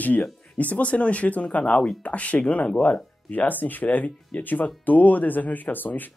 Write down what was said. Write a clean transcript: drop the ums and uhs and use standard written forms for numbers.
E se você não é inscrito no canal e está chegando agora, já se inscreve e ativa todas as notificações.